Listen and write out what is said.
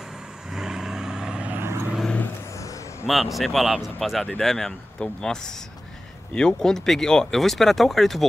Mano, sem palavras, rapaziada, ideia mesmo. Então, nossa. Eu quando peguei, ó, eu vou esperar até o Carlito voltar.